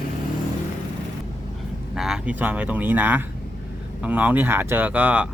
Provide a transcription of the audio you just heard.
นะพี่ซ่อนไว้ตรงนี้นะ น้องๆที่หาเจอก็